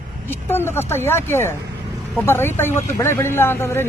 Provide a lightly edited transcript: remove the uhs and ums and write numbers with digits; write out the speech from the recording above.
ಇಷ್ಟೊಂದು ಕಷ್ಟ ಯಾಕೆ? ಒಬ್ಬ ರೈತ ಇವತ್ತು ಬೆಳೆ ಬೆಳಿಲ್ಲ ಅಂತಂದ್ರೆ.